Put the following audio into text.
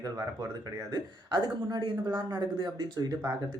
வரப்போகிறது கிடையாது. அதுக்கு முன்னாடி என்னவெல்லாம் நடக்குது அப்படின்னு சொல்லிட்டு பார்க்கறதுக்கு.